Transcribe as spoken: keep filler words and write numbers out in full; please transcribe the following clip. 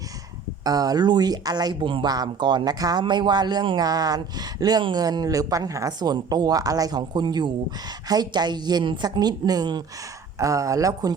เอ่อลุยอะไรบุ่มบามก่อนนะคะ ไม่ว่าเรื่องงานเรื่องเงินหรือปัญหาส่วนตัวอะไรของคุณอยู่ ให้ใจเย็นสักนิดนึง เอ่อแล้วคุณ